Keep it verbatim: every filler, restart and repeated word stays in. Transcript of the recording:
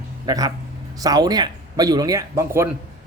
นะครับ เสาเนี่ยมาอยู่ตรงเนี้ยบางคน